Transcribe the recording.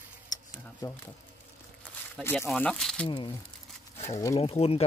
นะครับ ละเอียดอ่อนเนาะ โอ้โห ลงทุนกั